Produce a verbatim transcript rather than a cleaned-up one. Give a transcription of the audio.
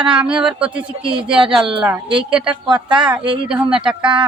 আমি আবার করতেছি কি যে আরে আল্লাহ, এই একটা কথা, এইরকম একটা কাম।